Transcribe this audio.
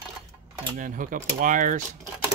And then hook up the wires.